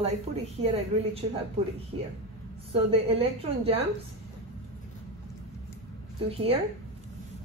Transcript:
I put it here, I really should have put it here. So the electron jumps to here.